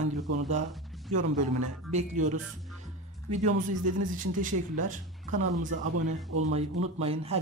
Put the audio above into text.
Bir konuda yorum bölümüne bekliyoruz. Videomuzu izlediğiniz için teşekkürler. Kanalımıza abone olmayı unutmayın. Her